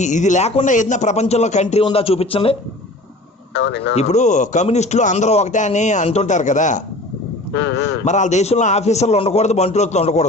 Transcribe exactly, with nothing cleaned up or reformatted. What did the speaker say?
ఇది లేకుండా ఏదైనా ప్రపంచంలో కంట్రీ ఉందా చూపించండి. అవునండి. ఇప్పుడు కమ్యూనిస్టులు అందరూ ఒకటే అని అంటుంటారు కదా, మరి వాళ్ళ దేశంలో ఆఫీసర్లు ఉండకూడదు, బంటులు ఉండకూడదు.